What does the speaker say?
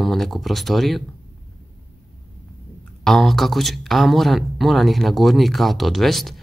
Imamo neku prostoriju. A kako će, a moram ih na gornji kat odvest.